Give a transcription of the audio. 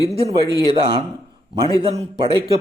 விந்தின் வழியேதான் மனிதன் படைக்க.